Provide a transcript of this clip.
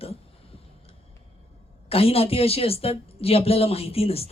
काही नाती अशी असतात जी आपल्याला माहिती नसतात.